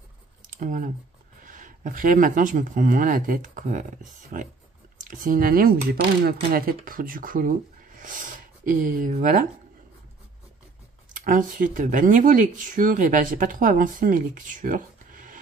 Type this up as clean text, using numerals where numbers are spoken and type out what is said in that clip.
Voilà. Après, maintenant, je me prends moins la tête, quoi. C'est vrai. C'est une année où j'ai pas envie de me prendre la tête pour du colo. Et voilà. Ensuite, bah, niveau lecture, et bah, j'ai pas trop avancé mes lectures.